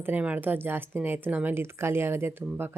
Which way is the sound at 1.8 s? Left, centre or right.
Right.